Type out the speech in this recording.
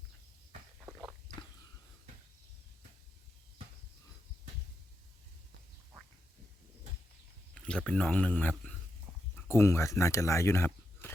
นี่ก็เป็นหนองหนึ่งนะครับ กุ้งก็น่าจะหลายอยู่นะครับ